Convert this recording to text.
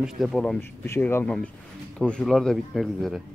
Depolamış. Bir şey kalmamış. Turşular da bitmek üzere.